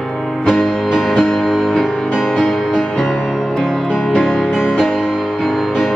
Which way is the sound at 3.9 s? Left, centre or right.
Left.